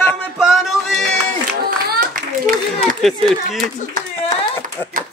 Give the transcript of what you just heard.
Dáme pánovi! Podívejte se na to, co to je!